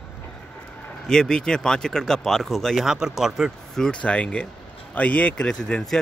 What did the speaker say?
ये बीच में 5 एकड़ का पार्क होगा, यहाँ पर कॉर्पोरेट फ्रूट्स आएंगे और ये एक रेसिडेंशियल।